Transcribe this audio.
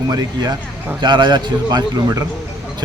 Kumaria KIA 4605 kilometre.